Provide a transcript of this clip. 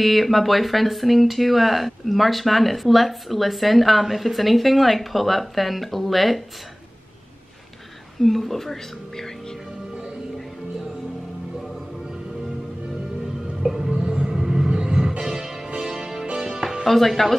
My boyfriend listening to March Madness. Let's listen. If it's anything like Pull Up, then lit. Move over so be right here. I was like, that was